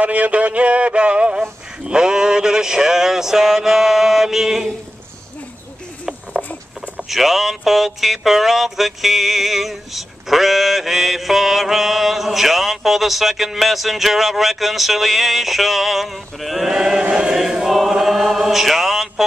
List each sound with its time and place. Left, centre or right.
0.0 s a sound: right; by 4.6 s centre
6.4 s patter: centre
7.1 s speech: centre